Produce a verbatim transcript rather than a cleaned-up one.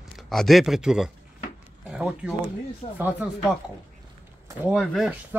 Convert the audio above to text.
A gde je preturao? Evo ti ovde, sad sam spakovao. Ovaj veš.